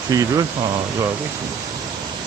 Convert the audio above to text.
주의를 요하고 있습니다.